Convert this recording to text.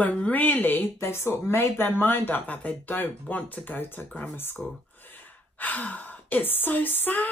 When really they've sort of made their mind up that they don't want to go to grammar school. It's so sad.